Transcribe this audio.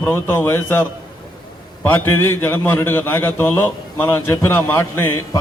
ప్రభుత్వం వైఎస్ఆర్ పార్టీది జగన్మోహన్ రెడ్డి గారి నాయకత్వంలో మనం చెప్పిన మాటని.